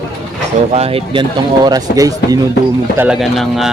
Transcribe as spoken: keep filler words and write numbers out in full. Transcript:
So kahit gantong oras guys, dinudumog talaga ng ah,